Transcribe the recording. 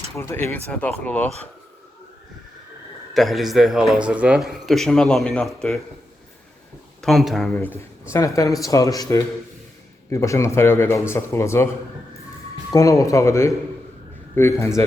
Burada evin içinə daxil olaq. Dəhlizdəyik hal-hazırda. Döşəmə laminatdır. Tam təmirdir. Sənədlərimiz çıxarışdır. Birbaşa notarial qaydada alqı-satqı olacaq. Qonaq otağıdır. Böyük pəncərə.